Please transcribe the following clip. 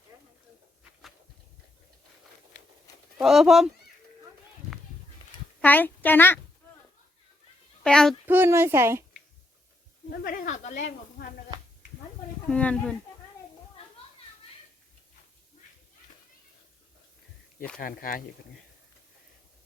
เออ พรม ไผ เจ้านะ ไปเอาพื้นมาใส่ มันบ่ได้ข่าวตอนแรกบ่พันแล้วก็ เงินเพิ่น เฮ็ดทานขายอยู่เพิ่นไง